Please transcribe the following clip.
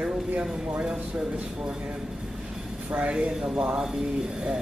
There will be a memorial service for him Friday in the lobby.